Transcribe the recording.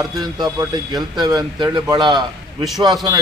ಭಾರತೀಯ ಜನತಾ ಪಾರ್ಟಿ ಗೆಲ್ತೇವೆ ಅಂತೇಳಿ ಬಹಳ ವಿಶ್ವಾಸನ.